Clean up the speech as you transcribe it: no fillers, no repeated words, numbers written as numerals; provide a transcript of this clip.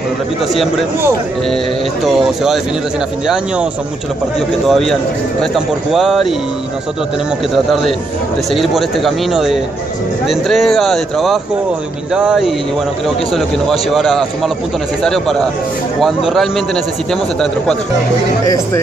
Lo repito siempre, esto se va a definir recién a fin de año, son muchos los partidos que todavía restan por jugar y nosotros tenemos que tratar de seguir por este camino de entrega, de trabajo, de humildad y bueno, creo que eso es lo que nos va a llevar a sumar los puntos necesarios para cuando realmente necesitemos estar entre los cuatro.